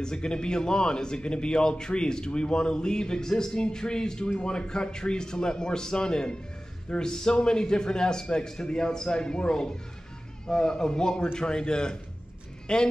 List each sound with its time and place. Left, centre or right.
0.0 s a man's voice: centre